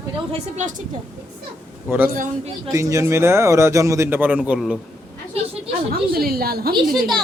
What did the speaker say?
এটা উঠাইছে প্লাস্টিকটা। ওরা তিনজন মিলে ওরা জন্মদিনটা পালন করলো। আলহামদুলিল্লাহ, আলহামদুলিল্লাহ।